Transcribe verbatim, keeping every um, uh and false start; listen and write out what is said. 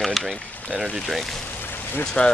Gonna drink energy drink. Let me try.